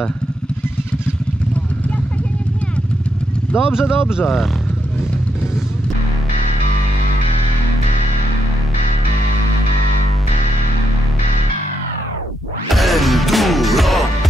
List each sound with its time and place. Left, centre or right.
3.5 s speech: centre
12.7 s music: centre